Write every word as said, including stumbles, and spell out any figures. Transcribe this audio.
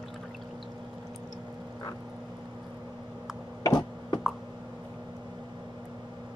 (no speech)